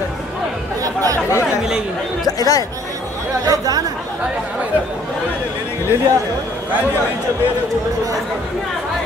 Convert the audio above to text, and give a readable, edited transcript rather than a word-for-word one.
मिलेगी। इधर जाना। ले लिया।